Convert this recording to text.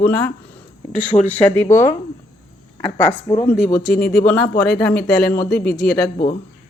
না, একটু সরিষা দিব আর পাঁচফোড়ন দিব, চিনি দিব না। পরে এটা আমি তেলের মধ্যে ভিজিয়ে রাখবো।